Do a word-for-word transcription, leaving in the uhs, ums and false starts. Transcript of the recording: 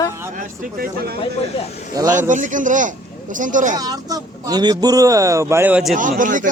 ಎಲ್ಲ. ಬರ್ಲಿಕ್ಕಂದ್ರ ವಸಂತವ್ರ. ನಿಮ್ಮಿಬ್ಬರು ಬಾಳೆ ವಜ್ಜೈತಿ. ಬರ್ಲಿಕ್ಕ.